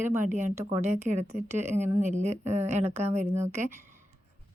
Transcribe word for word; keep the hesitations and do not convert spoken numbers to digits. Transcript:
മടിയാണ് കേട്ടോ കുടയൊക്കെ എടുത്തിട്ട് ഇങ്ങനെ നെല്ല് ഇളക്കാൻ വരുന്നതൊക്കെ.